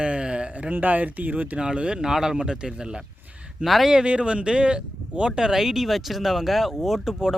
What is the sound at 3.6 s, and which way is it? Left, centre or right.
Speech, right.